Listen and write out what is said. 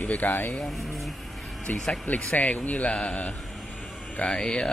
Về cái chính sách lịch xe cũng như là cái.